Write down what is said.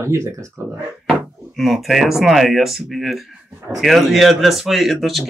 Магнітика складає. Ну, та я знаю, я собі. Я для своєї дочки.